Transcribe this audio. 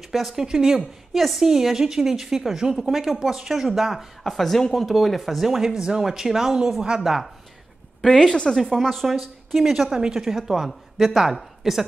Te peço que eu te ligo. E assim, a gente identifica junto como é que eu posso te ajudar a fazer um controle, a fazer uma revisão, a tirar um novo radar. Preencha essas informações que imediatamente eu te retorno. Detalhe, esse